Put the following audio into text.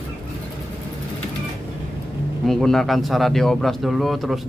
Menggunakan cara diobras dulu terus